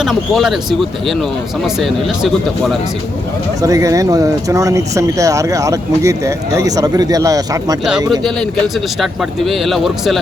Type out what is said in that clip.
ನಮ್ಮ ಕೋಲಾರಿಗೆ ಸಿಗುತ್ತೆ, ಏನು ಸಮಸ್ಯೆ ಏನಿಲ್ಲ, ಸಿಗುತ್ತೆ, ಕೋಲಾರಿಗೆ ಸಿಗುತ್ತೆ. ಸರ್, ಈಗ ಏನು ಚುನಾವಣಾ ನೀತಿ ಸಂಹಿತೆ 6ಕ್ಕೆ ಮುಗಿಯುತ್ತೆ. ಹೇಗೆ ಸರ್, ಅಭಿವೃದ್ಧಿ ಎಲ್ಲ ಸ್ಟಾರ್ಟ್ ಮಾಡ್ತಾರೆ? ಇಲ್ಲ, ಅಭಿವೃದ್ಧಿ ಎಲ್ಲ ಇನ್ನು ಕೆಲಸಗಳು ಸ್ಟಾರ್ಟ್ ಮಾಡ್ತೀವಿ, ಎಲ್ಲ ವರ್ಕ್ಸ್ ಎಲ್ಲ.